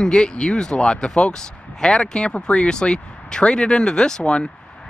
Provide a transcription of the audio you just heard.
Get used a lot. The folks had a camper previously, traded into this one.